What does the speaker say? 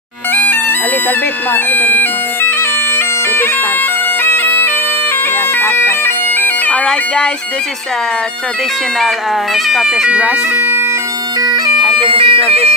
A little bit more, a little bit more. The distance. Yes, after. Alright guys, this is a traditional Scottish dress. And this is a traditional.